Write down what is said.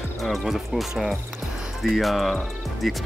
Was of course the